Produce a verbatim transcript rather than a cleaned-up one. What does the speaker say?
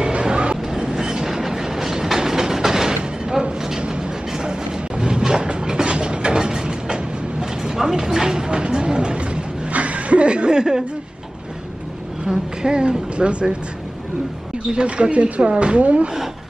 Okay, close it. We just got into our room.